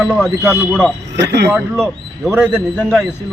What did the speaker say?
అధికారులు కూడా ప్రతి వార్డులో ఎవరైతే నిజంగా ఎస్సీలు.